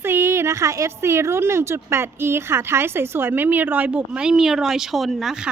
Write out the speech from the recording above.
นะคะ FC รุ่น 1.8e ค่ะ ท้ายสวยๆ ไม่มีรอยบุบ ไม่มีรอยชนนะคะ